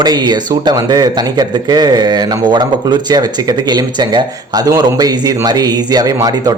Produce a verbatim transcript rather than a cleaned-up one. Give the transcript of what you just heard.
கோடை சூட்டை வந்து தணிக்கிறதுக்கு, நம்ம உடம்ப குளிர்ச்சியாக வச்சுக்கிறதுக்கு எலுமிச்சங்க. அதுவும் ரொம்ப ஈஸி. இது மாதிரி ஈஸியாகவே மாடி தோட்டம்.